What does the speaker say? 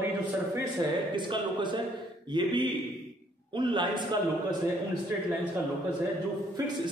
ये जो सरफेस है किसका लोकस है? ये भी उन लाइंस का लोकस है, उन स्ट्रेट लाइंस का लोकस है जो फिक्स।